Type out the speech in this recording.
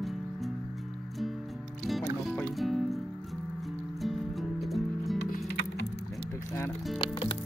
បាញ់មកផុយទឹកស្អាត។